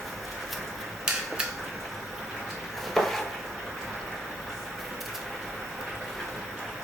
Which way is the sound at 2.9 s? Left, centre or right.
Centre.